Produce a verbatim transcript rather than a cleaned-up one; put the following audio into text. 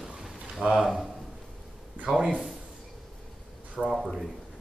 Um, county f- property.